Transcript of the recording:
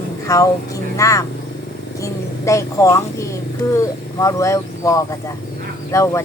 ข้าวกินน้ำ กินได้ของที่คือหมอรวยบอกอะจ้ะ เราว่า